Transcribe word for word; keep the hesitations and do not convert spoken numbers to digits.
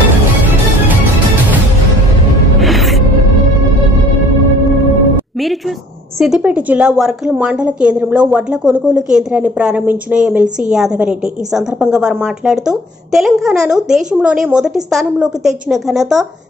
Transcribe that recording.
మీరు చూ సిద్దిపేట జిల్లా వర్గల్ మండల కేంద్రంలో వడ్ల కొనుగోలు కేంద్రాన్ని ప్రారంభించిన ఎమ్మెల్సీ యాదవరెడ్డి. ఈ సందర్భంగా వారు మాట్లాడుతూ తెలంగాణను దేశంలోనే మొదటి స్థానంలోకి తెచ్చిన ఘనత